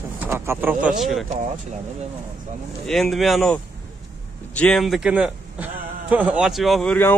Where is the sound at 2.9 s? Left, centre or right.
Centre.